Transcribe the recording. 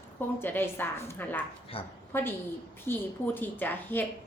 คงจะได้สร้างหั่นละ ครับ พอดีพี่ผู้ที่จะเฮ็ด